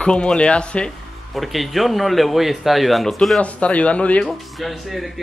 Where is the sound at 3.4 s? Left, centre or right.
Left.